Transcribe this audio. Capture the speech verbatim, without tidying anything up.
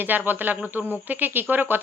আর বলতে লাগলো, তোর মুখ থেকে কি করে কথা।